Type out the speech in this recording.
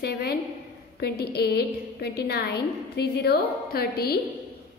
7, 28, 29, 30, 30.